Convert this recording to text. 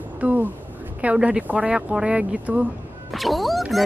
Tuh, kayak udah di Korea-Korea gitu. Ada.